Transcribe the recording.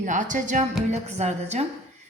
Açacağım, öyle kızartacağım.